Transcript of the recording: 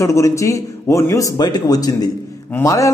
గురించి ఓ న్యూస్ బయటకు వచ్చింది. మలయాళ.